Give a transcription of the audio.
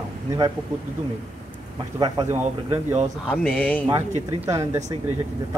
Nem vai pro culto do domingo. Mas tu vai fazer uma obra grandiosa. Amém. Mais de 30 anos dessa igreja aqui de.